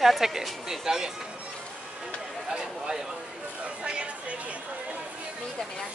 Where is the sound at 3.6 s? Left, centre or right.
Right.